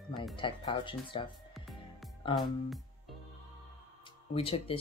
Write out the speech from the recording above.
my tech pouch and stuff. We took this